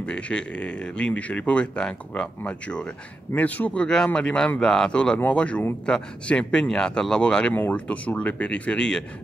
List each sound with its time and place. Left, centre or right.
0.0 s speech: centre